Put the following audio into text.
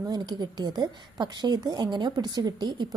എനിക്ക് കിട്ടിയത്. പക്ഷേ ഇത് എങ്ങനെയോ പിടിച്ചു കിട്ടി. ഇപ്പോൾ.